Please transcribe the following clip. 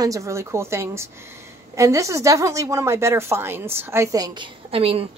Kinds of really cool things. And this is definitely one of my better finds, I think. I mean,